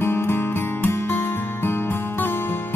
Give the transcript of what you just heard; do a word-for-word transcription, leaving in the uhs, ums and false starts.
(no speech)